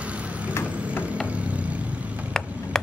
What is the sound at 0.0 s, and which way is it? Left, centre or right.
Vehicle, right.